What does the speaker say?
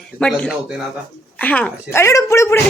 लग्न होते ना आता. हां, अरे पुढे पुढे.